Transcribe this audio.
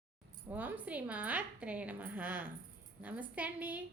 ఓం శ్రీమాత్రే నమః. నమస్తే అండి.